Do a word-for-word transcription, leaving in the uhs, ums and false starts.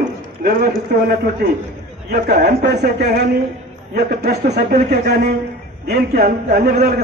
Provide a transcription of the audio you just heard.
నిర్వహిస్తూ ఉన్నటువంటి ఈ యొక్క ఎంపీఎస్కే కానీ, ఈ యొక్క ట్రస్ట్ సభ్యులకే కానీ దీనికి అన్ని విధాలుగా.